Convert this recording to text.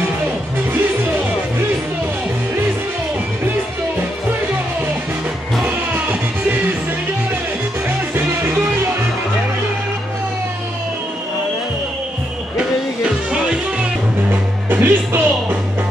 Listo, listo, listo, listo, fuego. ¡Ah, sí, señores! ¡Es el orgullo de Pañuelo! ¿Qué le dije? ¡Listo!